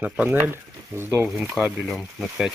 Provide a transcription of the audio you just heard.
Панель з довгим кабелем на 5.